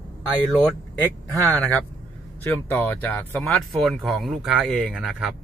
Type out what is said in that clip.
iRoad X5 นะครับ เชื่อมต่อจากสมาร์ทโฟนของลูกค้าเองนะครับ